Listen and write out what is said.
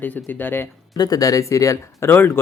ನಟಿಸುತ್ತಿದ್ದಾರೆ. Amruthadhaare serial rolled.